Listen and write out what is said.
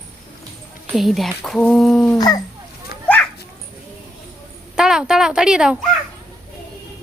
এই দেখো, দাঁড়াও দাঁড়াও, দাঁড়িয়ে দাও।